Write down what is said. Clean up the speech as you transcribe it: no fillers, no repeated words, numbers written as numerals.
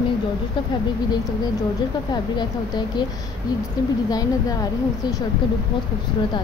में जॉर्जेट का फैब्रिक भी देख सकते हैं। जॉर्जेट का फैब्रिक ऐसा होता है कि ये जितने भी डिज़ाइन नज़र आ रहे हैं उससे शर्ट का लुक बहुत खूबसूरत आता है।